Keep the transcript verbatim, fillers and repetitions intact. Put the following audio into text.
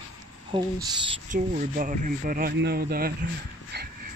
Whole story about him, but I know that.